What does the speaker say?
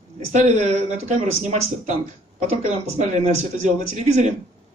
И стали на эту камеру снимать этот танк. Потом, когда мы посмотрели на все это дело на телевизоре,